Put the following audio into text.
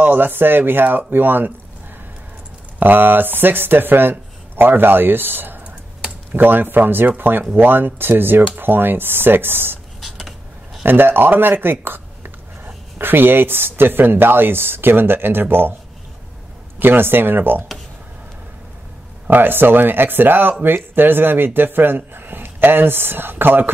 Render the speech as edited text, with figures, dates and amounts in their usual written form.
Let's say we want 6 different R values going from 0.1 to 0.6, and that automatically creates different values given the interval, given the same interval. Alright, so when we exit out, there's going to be different ends color.